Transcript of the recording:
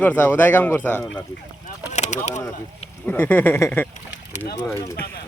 করছা, ওদাই কাম করছা। ঘোড়া টানা রাখি, ঘোড়া। এই যে ঘোড়া, এই যে।